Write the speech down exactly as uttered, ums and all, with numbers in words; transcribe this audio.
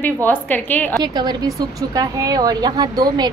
भी वॉश करके ये कवर भी सूख चुका है। और यहाँ दो।